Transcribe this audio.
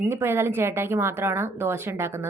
ഇന്നിപ്പോൾ ഏതായാലും ചേട്ടായിക്ക് മാത്രമാണ് ദോശ ഉണ്ടാക്കുന്നത്.